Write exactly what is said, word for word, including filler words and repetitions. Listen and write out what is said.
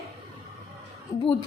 বুধ।